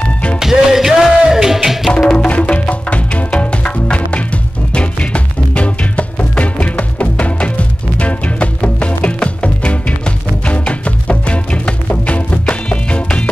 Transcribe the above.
Yeah, yeah.